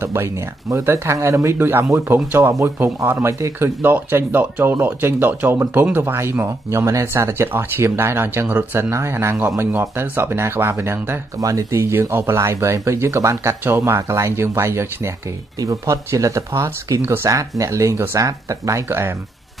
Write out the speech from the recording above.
ទៅ3នាក់មើលទៅខាង enemy ដូចអាមួយព្រងចូលអាមួយព្រងអត់មិនទេឃើញដកចេញដកចូលដកចេញដកចូលមិនព្រងទៅវាយមកខ្ញុំមិនសារតែចិត្តអស់ឈាមដែរដល់អញ្ចឹងរត់សិនហើយអាណាងាប់មិនងាប់ទៅសក់ពីណាក្បាលពីហ្នឹងទៅក៏បាននីតិយើងអូបឡាយវែងពេកយើងក៏បានកាត់ចូលមកកន្លែងយើងវាយយកឈ្នះគេទីបំផុតជាលទ្ធផល skin ក៏ស្អាតអ្នកលេងក៏ស្អាតទឹកដៃក៏អែម។